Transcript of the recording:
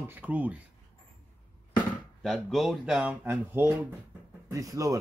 Screws that goes down and hold this lower.